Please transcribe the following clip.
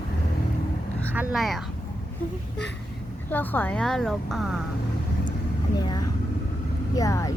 คัดอะไรอ่ะ เราขออนุญาตลบอันนี้นะ อย่า